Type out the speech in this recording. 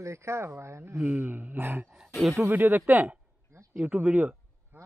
लिखा हुआ है ना। यूट्यूब वीडियो देखते हैं? YouTube video.